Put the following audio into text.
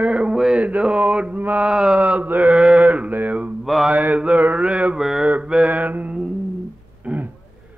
Widowed mother lived by the river bend.